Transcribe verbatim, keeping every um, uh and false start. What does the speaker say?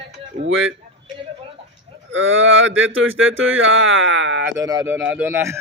Wait. Uh, deux touches, deux touches. Ah, donna, donna, donna.